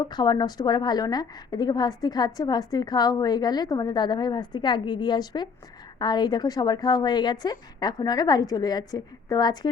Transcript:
খাবার নষ্ট করা ভালো না। এদিকে ভাস্তি খাচ্ছে, ভাস্তির খাওয়া হয়ে গেলে তোমাদের দাদাভাই ভাস্তিকে আগিয়ে দিয়ে আসবে। আর এই দেখো সবার খাওয়া হয়ে গেছে, এখন ওরা বাড়ি চলে যাচ্ছে। তো আজকের।